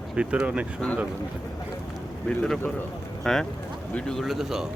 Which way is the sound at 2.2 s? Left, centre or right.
Centre.